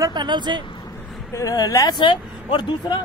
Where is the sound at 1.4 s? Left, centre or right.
Left.